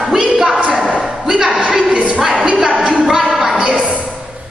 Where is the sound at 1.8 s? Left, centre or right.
Right.